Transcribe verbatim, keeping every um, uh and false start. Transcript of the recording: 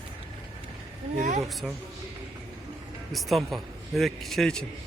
yedi doksan. İstampa. Melek şey için.